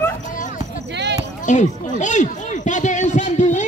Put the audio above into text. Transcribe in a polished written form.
Oy! Oy! Father and son duo!